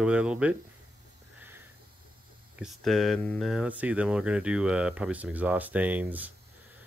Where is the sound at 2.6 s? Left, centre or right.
Centre.